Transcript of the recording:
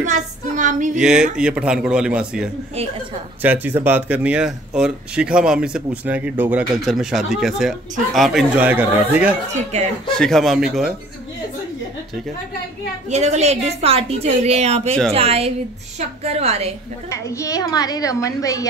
मामी भी। ये पठानकोट वाली मासी है। अच्छा। चाची से बात करनी है और शिखा मामी से पूछना है कि डोगरा कल्चर में शादी कैसे है, आप एंजॉय कर रहे हो, ठीक है? ठीक है। शिखा मामी को है, ठीक है। ये देखो लेडीज पार्टी चल रही है यहाँ पे, चाय विद शक्कर वाले। ये हमारे रमन भैया।